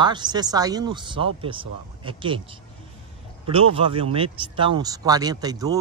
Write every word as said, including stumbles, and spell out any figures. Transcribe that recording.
Acho que você sair no sol, pessoal, é quente. Provavelmente está uns quarenta e dois.